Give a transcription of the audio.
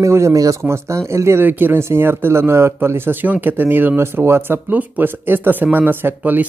Amigos y amigas, ¿cómo están? El día de hoy quiero enseñarte la nueva actualización que ha tenido nuestro WhatsApp Plus. Pues esta semana se actualizó.